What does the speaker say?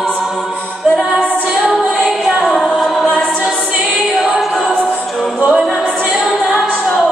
But I still wake up, I still see your ghost. Oh Lord, I'm still not sure.